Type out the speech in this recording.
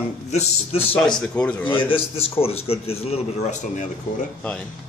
This side, the quarter's all right. Yeah, this quarter's good. There's a little bit of rust on the other quarter. Oh, yeah.